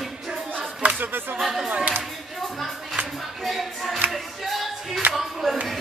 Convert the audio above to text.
Posso ver se eu mato mais.